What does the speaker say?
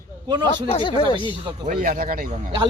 কোনো অসুবিধা নেই, কাটা ভেঙে এসে চলতে। ওই আটা কাটাই ভাঙা।